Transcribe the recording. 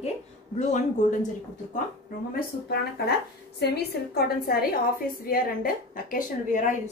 Blue and golden zari கொடுத்துருக்கோம். ரொம்பவே சூப்பரான colour. Semi silk cotton saree, office wear and occasional வியராக use.